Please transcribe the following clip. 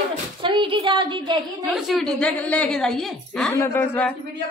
स्वीटी जाओ जी देखी नहीं। स्वीटी देख लेके जाइए। इतना तो।